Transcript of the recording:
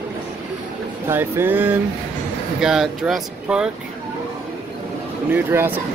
Typhoon. We got Jurassic Park, the new Jurassic